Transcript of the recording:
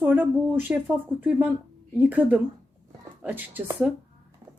Sonra bu şeffaf kutuyu ben yıkadım açıkçası.